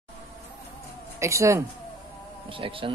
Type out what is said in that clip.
Action. Mas action.